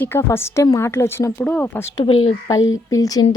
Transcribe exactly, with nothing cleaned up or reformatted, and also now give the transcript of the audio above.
ఇక first time మాటలు వచ్చినప్పుడు ఫస్ట్ పిల్ పిలిచింది.